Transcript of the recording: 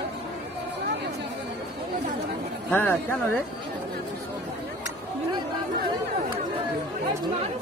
হ্যাঁ, কেন রে?